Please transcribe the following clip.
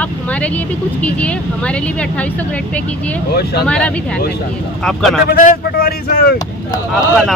आप हमारे लिए भी कुछ कीजिए, हमारे लिए भी 2800 ग्रेड पे कीजिए, हमारा भी ध्यान रखिए। आपका नाम? पटवारी सर। आपका नाम?